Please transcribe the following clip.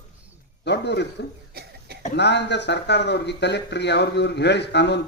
ದೊಡ್ಡ ಊರಿತ್ತು. ನಾ ಅಂದೆ ಸರ್ಕಾರದವ್ರಿಗೆ, ಕಲೆಕ್ಟ್ರಿಗೆ, ಅವ್ರಿಗೆ ಇವ್ರಿಗೆ ಹೇಳಿ ಕಾನೂನು.